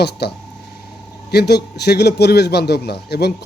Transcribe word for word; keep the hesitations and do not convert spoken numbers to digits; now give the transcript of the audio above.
সস্তা, কিন্তু সেগুলো পরিবেশ বান্ধব না এবং।